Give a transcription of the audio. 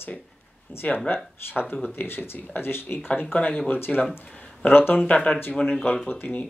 যে আমরা সাধু হতে এসেছি। আজ এই খানিকক্ষণ আগে বলছিলাম রতন টাটার জীবনের গল্প, তিনি